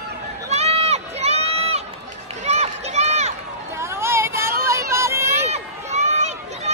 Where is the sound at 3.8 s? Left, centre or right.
Centre.